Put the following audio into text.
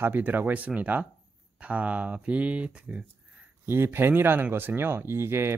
다비드라고 했습니다. 다비드. 이 벤이라는 것은요, 이게